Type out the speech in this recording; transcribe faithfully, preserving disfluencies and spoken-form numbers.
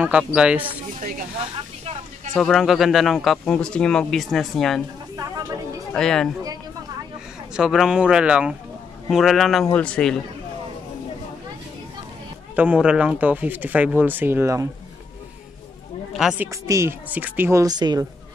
Cup, guys. Sobrang gaganda ng cup kung gusto niyo mag-business niyan. Ayan. Sobrang mura lang. Mura lang ng wholesale. Ito mura lang to, fifty-five wholesale lang. Ah, sixty. sixty wholesale.